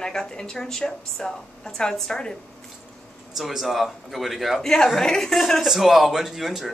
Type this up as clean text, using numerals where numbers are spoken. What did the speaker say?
I got the internship, so that's how it started. It's always a good way to go. Yeah, right? So when did you intern?